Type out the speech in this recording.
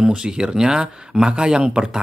Ilmu sihirnya, maka yang pertama